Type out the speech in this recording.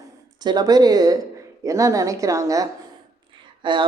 சில பேர் என்ன நினைக்கிறாங்க?